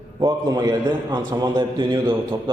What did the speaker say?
O aklıma geldi. Antrenmanda hep dönüyordu o toplar.